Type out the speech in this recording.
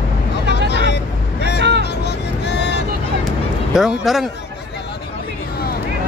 Dorong, dorong.